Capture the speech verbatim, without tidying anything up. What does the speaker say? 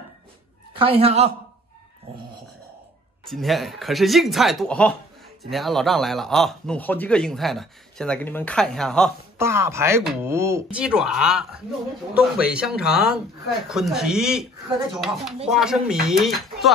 看一下啊，哦，今天可是硬菜多哈。今天俺老丈来了啊，弄好几个硬菜呢。现在给你们看一下哈，大排骨、鸡爪、东北香肠、昆蹄、花生米、蒜。